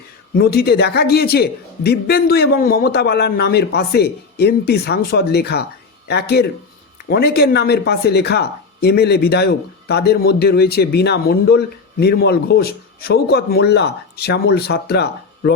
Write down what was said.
নথিতে দেখা গিয়েছে দিব্যেন্দু এবং মমতা বালার নামের পাশে এমপি সাংসদ লেখা, অনেকের নামের পাশে লেখা এমএলএ বিধায়ক। তাদের মধ্যে রয়েছে বীণা মণ্ডল, নির্মল ঘোষ, শওকত মোল্লা, শ্যামল সাঁতরা।